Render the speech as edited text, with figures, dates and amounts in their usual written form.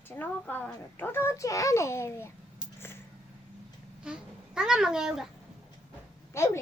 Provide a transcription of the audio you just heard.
ကျွန်တော်ကောင်ကတော့တော်တော်ကျန်းနေဗျ။ဟမ်ငါမငယ်ဘူးလား။ငယ်ဘူး။